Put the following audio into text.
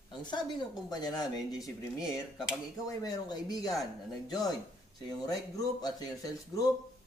Ang sabi ng kumpanya namin, GC Premier, kapag ikaw ay mayroong kaibigan na nag-join sa iyong rec group at sa iyong sales group,